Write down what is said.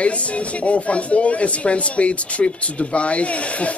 Of an all expense paid trip to Dubai for